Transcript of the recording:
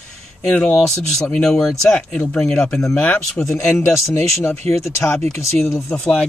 And it'll also just let me know where it's at. It'll bring it up in the maps with an end destination up here at the top. You can see the flag.